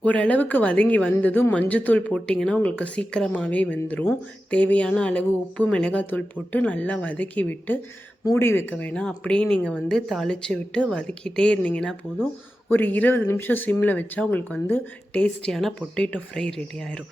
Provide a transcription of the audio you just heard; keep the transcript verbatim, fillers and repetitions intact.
ஓரளவுக்கு வதங்கி வந்ததும் மஞ்சத்தூள் போட்டிங்கன்னா உங்களுக்கு சீக்கிரமாகவே வெந்துடும். தேவையான அளவு உப்பு, மிளகாத்தூள் போட்டு நல்லா வதக்கி விட்டு மூடி வைக்க வேணாம். அப்படியே நீங்கள் வந்து தாளித்து விட்டு வதக்கிட்டே இருந்தீங்கன்னா போதும். ஒரு இருபது நிமிஷம் சிம்மில் வச்சா உங்களுக்கு வந்து டேஸ்டியான potato fry ready ஆயிரும்.